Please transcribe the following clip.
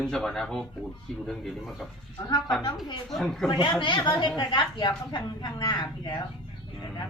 ซะก่อนนะ เพราะว่าปูนคิวนึงเดี๋ยวนี้มันกับ เฮาก็ต้องเทพื้นมาแล้วแม่ เราเฮ็ดระดับเดียวกับทางหน้าพี่แล้ว ระดับ